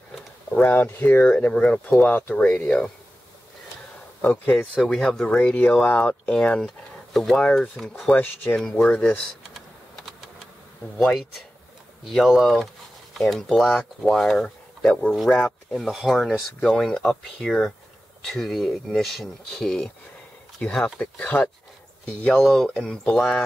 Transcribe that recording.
Around here, and then we're going to pull out the radio. Okay, so we have the radio out, and the wires in question were this white, yellow, and black wire that were wrapped in the harness going up here to the ignition key. You have to cut the yellow and black.